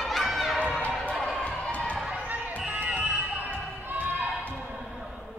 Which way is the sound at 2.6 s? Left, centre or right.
Right.